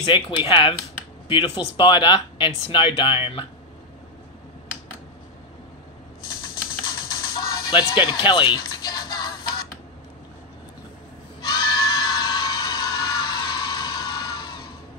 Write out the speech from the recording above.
Music, we have Beautiful Spider and Snowdome. Let's go to Kelly.